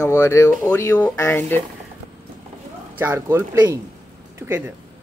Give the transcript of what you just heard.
Our Oreo and charcoal playing together.